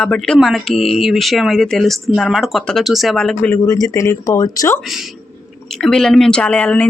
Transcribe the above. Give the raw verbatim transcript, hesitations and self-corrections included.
కాబట్టి మనకి ఈ విషయం అయితే తెలుస్తుంది అనమాట. కొత్తగా చూసే వాళ్ళకి వీళ్ళ గురించి తెలియకపోవచ్చు. వీళ్ళని మేము చాలా ఏళ్ళ నుంచి.